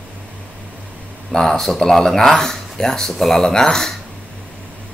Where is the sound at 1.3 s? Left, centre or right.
Centre.